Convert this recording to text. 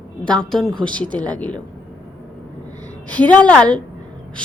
দাঁতন ঘষিতে লাগিল। হীরালাল।